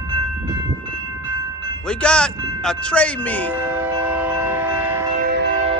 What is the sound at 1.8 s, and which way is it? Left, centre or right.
Speech, centre.